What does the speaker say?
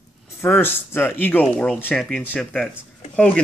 First Eagle World Championship that Hogan.